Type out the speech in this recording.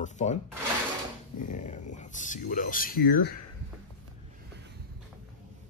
Fun. And let's see what else here.